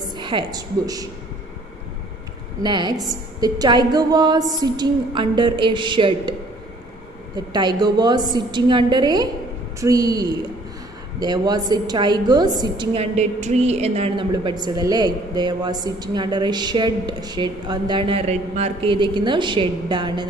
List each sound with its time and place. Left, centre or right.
0.2 s a woman's voice: right
2.6 s a woman's voice: centre
7.3 s a woman's voice: centre